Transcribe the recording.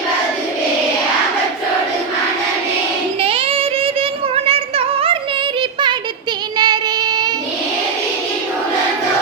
நேரிதின் உணர்ந்தோர் நெறிப்படுத்தினரே.